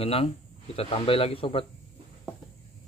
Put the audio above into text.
Mengenang, kita tambah lagi sobat.